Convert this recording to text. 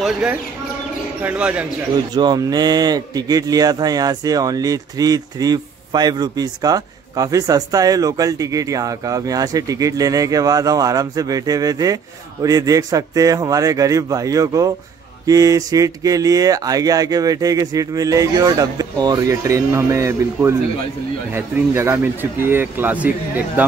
पहुंच गए खंडवा जंक्शन। तो जो हमने टिकट लिया था यहाँ से ओनली 335 रुपीज़ का, काफ़ी सस्ता है लोकल टिकट यहाँ का। अब यहाँ से टिकट लेने के बाद हम आराम से बैठे हुए थे और ये देख सकते हैं हमारे गरीब भाइयों को कि सीट के लिए आगे आगे बैठे कि सीट मिलेगी और डब्बे। और ये ट्रेन में हमें बिल्कुल बेहतरीन जगह मिल चुकी है, क्लासिक एकदम।